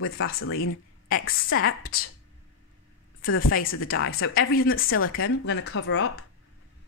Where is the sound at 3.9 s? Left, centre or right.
Left.